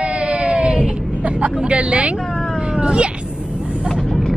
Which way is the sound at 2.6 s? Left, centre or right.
Right.